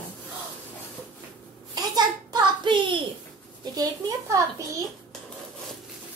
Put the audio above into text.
It's a puppy! They gave me a puppy.